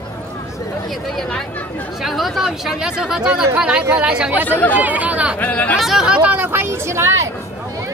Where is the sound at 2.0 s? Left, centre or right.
Centre.